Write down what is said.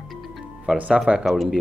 Falsafa ya kauli mbiu.